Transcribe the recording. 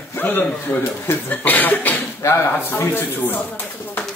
Ja, er hat zu viel zu tun.